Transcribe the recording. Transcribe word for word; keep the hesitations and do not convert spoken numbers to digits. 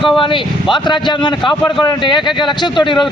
కావాలి, భారత రాజ్యాంగాన్ని కాపాడుకోవాలంటే ఏకైక లక్ష్యంతో ఈరోజు.